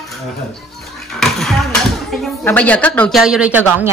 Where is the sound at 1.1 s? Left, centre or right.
Centre.